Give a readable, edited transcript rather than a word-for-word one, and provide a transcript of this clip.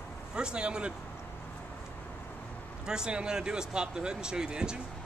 First thing I'm gonna do is pop the hood and show you the engine.